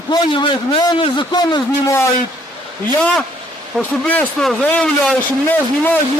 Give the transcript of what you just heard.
Поняли, мене незаконно знімають. Я особисто заявляю, що мене знімають.